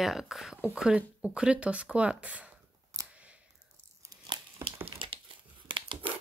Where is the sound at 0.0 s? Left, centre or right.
Centre.